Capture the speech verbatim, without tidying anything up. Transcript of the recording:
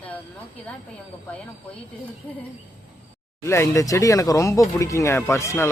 அதை நோக்கி தான் இப்போ எங்கள் பயணம் போயிட்டு இருக்கு. இல்லை, இந்த செடி எனக்கு ரொம்ப பிடிக்குங்க பர்சனலாக.